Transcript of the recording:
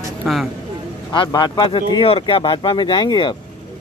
हाँ। आप भाजपा से थी और क्या भाजपा में जाएंगे अब?